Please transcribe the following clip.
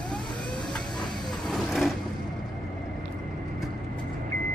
(no speech)